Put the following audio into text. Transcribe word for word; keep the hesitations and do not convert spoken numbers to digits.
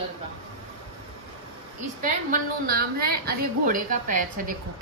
का। इस पे मन्नू नाम है और ये घोड़े का पैच है, देखो।